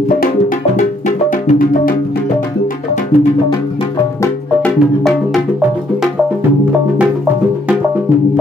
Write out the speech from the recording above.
(no speech)